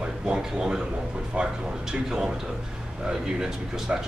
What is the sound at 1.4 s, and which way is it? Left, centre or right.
Speech, right.